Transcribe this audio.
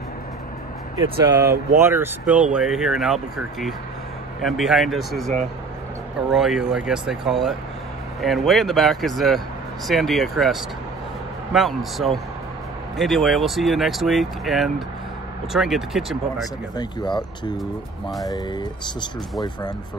It's a water spillway here in Albuquerque, and behind us is a arroyo, I guess they call it. And way in the back is the Sandia Crest Mountains. So anyway, we'll see you next week, and we'll try and get the kitchen put back together. Thank you out to my sister's boyfriend for